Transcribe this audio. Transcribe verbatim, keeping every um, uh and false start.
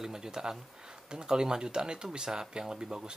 lima jutaan. Dan kalau lima jutaan itu bisa H P yang lebih bagus.